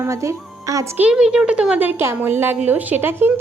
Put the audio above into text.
আমাদের। আজকের ভিডিওটা তোমাদের কেমন লাগলো সেটা কিন্তু